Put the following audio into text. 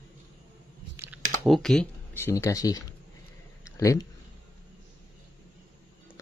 Oke, sini kasih lem.